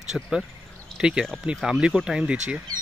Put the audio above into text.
छत पर, ठीक है। अपनी फैमिली को टाइम दीजिए।